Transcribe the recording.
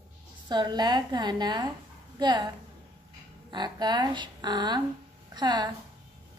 સરલા ગાના ગા, આકાશ આમ ખા.